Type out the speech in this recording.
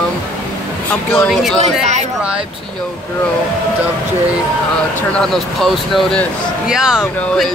Uploading it today. Subscribe to yo girl, Dove J. Turn on those post notice. Yo, you know, click.